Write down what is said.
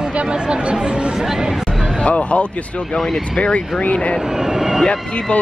Oh, Hulk is still going. It's very green and yep, people